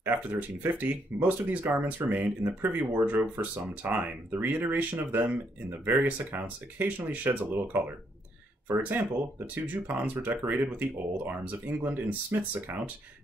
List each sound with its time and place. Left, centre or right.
0.0 s speech: right